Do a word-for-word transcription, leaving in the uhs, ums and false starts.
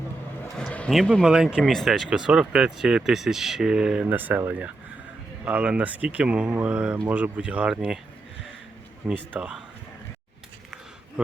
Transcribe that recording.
Ніби маленьке містечко, сорок п'ять тисяч е, населення. Але наскільки м- може бути гарні міста.